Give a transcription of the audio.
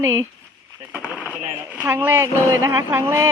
นี่ แต่ขับรถไม่ได้แล้ว ครั้งแรกเลยนะคะ ครั้งแร